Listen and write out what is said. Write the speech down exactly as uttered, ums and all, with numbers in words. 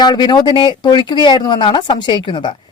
ഇയാൾ വിനോദിനെ തൊഴിക്കുകയായിരുന്നുവെന്നാണ് സംശയിക്കുന്നത്.